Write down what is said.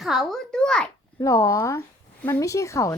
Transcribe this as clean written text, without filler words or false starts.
เขาด้วย หรอ มันไม่ใช่เขา